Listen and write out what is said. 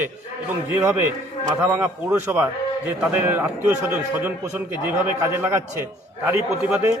এবং যেভাবে মাথাভাঙা পৌরসভা যে তাদের আত্মীয় স্বজন পোষণকে যেভাবে কাজে লাগাচ্ছে, তারই প্রতিবাদে।